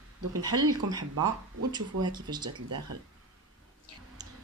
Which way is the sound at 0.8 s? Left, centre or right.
Right.